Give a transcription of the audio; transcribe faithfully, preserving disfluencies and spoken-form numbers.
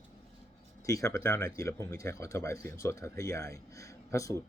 ที่ข้าพเจ้านายจิรพงษ์วิชัยขอถวายเสียงสวดสาธยาย พระสูตร